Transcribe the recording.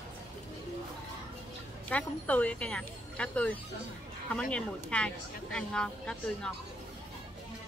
Cá cũng tươi cả nhà, cá tươi, không có nghe mùi khai, ăn ngon, cá tươi ngon.